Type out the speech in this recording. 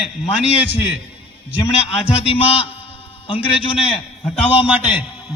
માનીએ છીએ, જેમણે આઝાદીમાં અંગ્રેજોને હટાવવા માટે.